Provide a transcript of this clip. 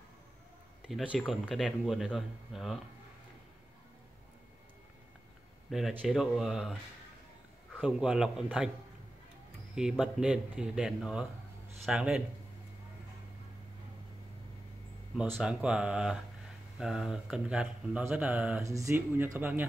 Thì nó chỉ còn cái đèn nguồn này thôi. Đó. Đây là chế độ không qua lọc âm thanh. Khi bật lên thì đèn nó sáng lên. Màu sáng của cần gạt nó rất là dịu nha các bác nhé.